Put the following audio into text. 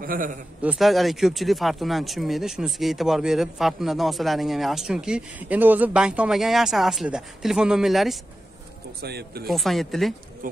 Do'stlar, haligi ko'pchilik Fortunani tushunmaydi. Shunisiga e'tibor berib, Fortunadan olsalaring ham yaxshi, chunki endi o'zi bankdan olmagan yaxshi aslida. Telefon nomerlaringiz? 97. 97lik.